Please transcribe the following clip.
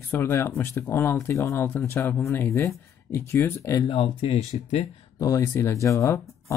Soruda yapmıştık. 16 ile 16'nın çarpımı neydi? 256'ya eşitti. Dolayısıyla cevap